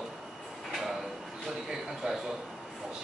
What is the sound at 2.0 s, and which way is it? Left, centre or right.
Speech, right.